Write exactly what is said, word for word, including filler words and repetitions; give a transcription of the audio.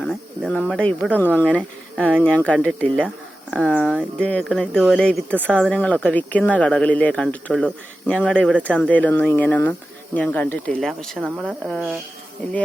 ഇത് നമ്മുടെ ഇവിടൊന്നും അങ്ങനെ ഞാൻ കണ്ടിട്ടില്ല. ഇത് ഇതുപോലെ വിത്ത് സാധനങ്ങളൊക്കെ വിൽക്കുന്ന കടകളിലേ കണ്ടിട്ടുള്ളൂ. ഞങ്ങളുടെ ഇവിടെ ചന്തയിലൊന്നും ഇങ്ങനൊന്നും ഞാൻ കണ്ടിട്ടില്ല. പക്ഷെ നമ്മൾ വലിയ.